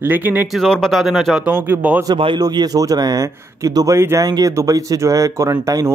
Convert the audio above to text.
लेकिन एक चीज़ और बता देना चाहता हूँ कि बहुत से भाई लोग ये सोच रहे हैं कि दुबई जाएंगे, दुबई से जो है क्वारंटाइन।